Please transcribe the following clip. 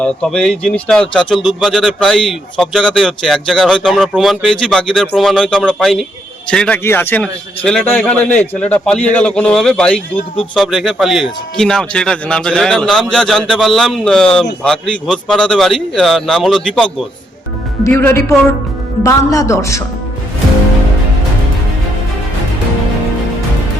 তবে এই জিনিসটা চাঁচল দুধ বাজারে প্রায় সব জায়গাতেই হচ্ছে। এক জায়গায় হয়তো আমরা প্রমাণ পেয়েছি, বাকিদের প্রমাণ হয়তো আমরা পাইনি। ছেলেটা কি আছেন? ছেলেটা এখানে নেই, ছেলেটা পালিয়ে গেল কোনোভাবে, বাইক দুধ টুধ সব রেখে পালিয়ে গেছে। কি নাম ছেলেটার? নামটা জানা গেল? ছেলেটার নাম যা জানতে পারলাম, ভাকরি ঘোষপাড়াতে বাড়ি, নাম হলো Dipak Ghosh. Bureau report, Bangla Darshan.